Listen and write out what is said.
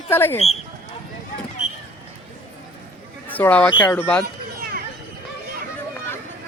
चला की. 16वा खेळाडू बाद.